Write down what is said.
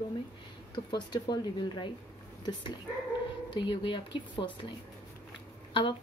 रो में। तो first of all we will write this line. तो ये हो गई आपकी फर्स्ट लाइन। अब आप